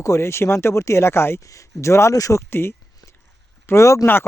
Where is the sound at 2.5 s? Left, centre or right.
Left.